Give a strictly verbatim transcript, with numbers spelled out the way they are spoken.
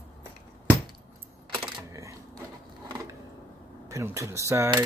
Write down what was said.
Okay. Pin them to the side.